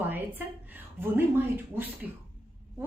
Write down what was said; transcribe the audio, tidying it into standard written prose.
Вони мають успіх.